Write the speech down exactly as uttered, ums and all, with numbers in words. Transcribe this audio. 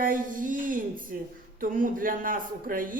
Українці. Тому для нас, українців,